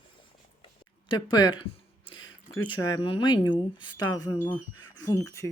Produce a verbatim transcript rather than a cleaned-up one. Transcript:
Тепер включаємо меню, ставимо функцію.